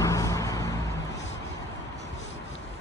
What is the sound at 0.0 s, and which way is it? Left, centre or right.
Vehicle, centre.